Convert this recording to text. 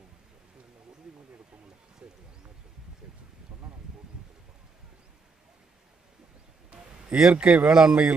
இயற்கை வேளாண்மையில்.